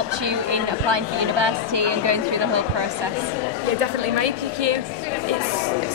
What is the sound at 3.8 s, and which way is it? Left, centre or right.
A woman's voice, right.